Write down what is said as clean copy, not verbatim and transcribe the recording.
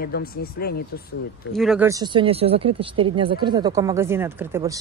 Дом снесли, они тусуют тут. Юля говорит, что сегодня все закрыто, 4 дня закрыто, только магазины открыты большие.